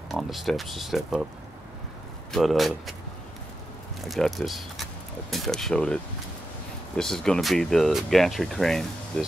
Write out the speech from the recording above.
On the steps to step up. But I got this, I think I showed it. This is going to be the gantry crane.